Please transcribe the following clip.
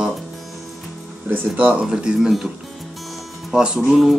Reseta avertismentul. Pasul 1.